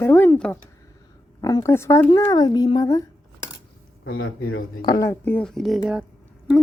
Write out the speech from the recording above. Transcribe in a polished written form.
હોય ને તો આમ કંઈ સ્વાદ ના આવે બીમાં તો. કલર પીળો થઈ. કલર પીળો થઈ જાય જરાક.